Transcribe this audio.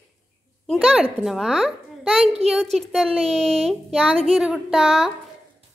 ఇంకా పెడుతున్నావా? Thank you చిట్టల్లి. Yadagirigutta.